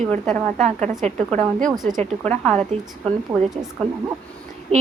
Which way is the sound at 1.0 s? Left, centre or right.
Right.